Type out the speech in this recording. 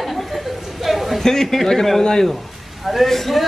なんで来ないの？